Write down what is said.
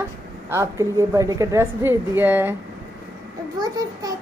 आपके लिए बर्थडे का ड्रेस भेज दिया है। बहुत।